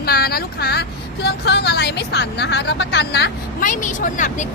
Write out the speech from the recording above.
มานะลูกค้า เครื่องอะไรไม่สั่นนะคะ รับประกันนะ ไม่มีชนหนักใน